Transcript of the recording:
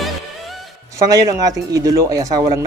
Sa ngayon, ang ating idolo ay asawa lang.